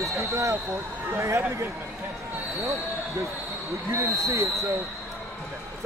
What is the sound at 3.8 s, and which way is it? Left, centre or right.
Speech, right.